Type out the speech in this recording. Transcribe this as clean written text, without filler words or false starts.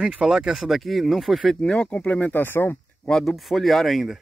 A gente falar que essa daqui não foi feita nenhuma complementação com adubo foliar ainda.